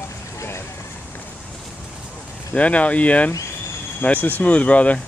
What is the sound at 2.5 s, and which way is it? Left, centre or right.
Speech, left.